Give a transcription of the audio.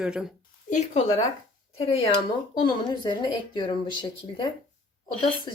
İlk olarak tereyağımı unumun üzerine ekliyorum bu şekilde. Oda